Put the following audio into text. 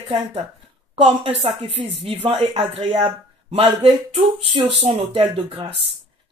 Craintes comme un sacrifice vivant et agréable, malgré tout sur son autel de grâce.